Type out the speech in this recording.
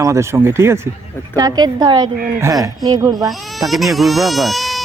আমাদের সঙ্গে, ঠিক আছে? তাকে ধরাই দিব। হ্যাঁ। নিয়ে ঘুরবা। তাকে নিয়ে ঘুরবা বাস।